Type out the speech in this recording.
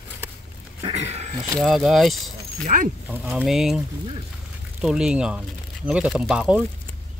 Ano siya guys? Yan. Ang aming tulingan. Ano ba ito? Tambakol?